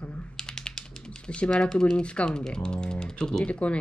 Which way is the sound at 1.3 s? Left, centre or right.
Left.